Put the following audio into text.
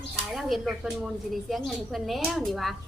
ตายแล้วเห็นรถเพิ่นมุนสิได้เสียเงินให้เพิ่นแล้วนี่วะ